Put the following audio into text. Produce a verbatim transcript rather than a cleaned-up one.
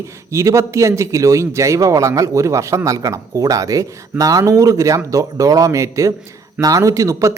ഇരുപത്തിയഞ്ച് കിലോയും ജൈവവളങ്ങൾ ഒരു വർഷം നൽകണം. കൂടാതെ നാനൂറ് ഗ്രാം ഡോളോമേറ്റ്, നാനൂറ്റി മുപ്പത്തി.